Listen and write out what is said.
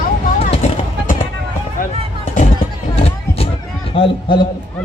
Hello hello.